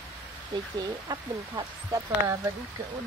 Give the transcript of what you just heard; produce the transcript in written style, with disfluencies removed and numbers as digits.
Địa chỉ ấp Bình Thạch, xã Hòa Vĩnh Cửu.